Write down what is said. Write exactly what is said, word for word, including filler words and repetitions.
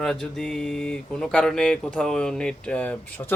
যদি কোনো কারণে কোথাও নেট সচল।